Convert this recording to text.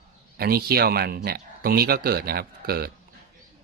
อันนี้เขี้ยวมันเนี่ย ตรงนี้ก็เกิดนะครับ เกิด